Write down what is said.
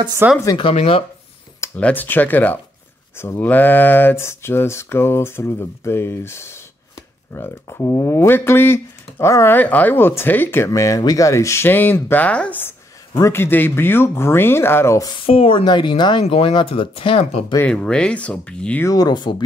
Something coming up. Let's check it out. So let's just go through the base rather quickly. All right, I will take it, man. We got a Shane Baz rookie debut, green out of 499, going out to the Tampa Bay Rays. So beautiful,